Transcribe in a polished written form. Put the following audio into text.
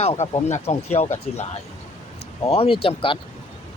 ครับผมนักท่องเที่ยวก็สิหลาย อ๋อมีจำกัด